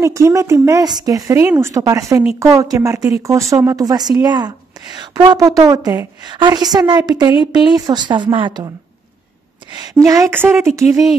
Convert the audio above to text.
Εκεί με τιμές και θρήνους το παρθενικό και μαρτυρικό σώμα του βασιλιά, που από τότε άρχισε να επιτελεί πλήθος θαυμάτων. Μια εξαιρετική.